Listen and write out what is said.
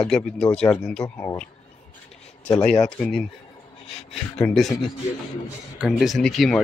गया 2-4 दिन तो और चला ही हाथ को नींद। कंडीशन की।